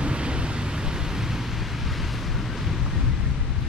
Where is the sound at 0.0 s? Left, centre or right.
Right.